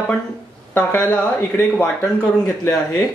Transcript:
आपण टाकायला इकडे एक वाटण करून घेतले आहे.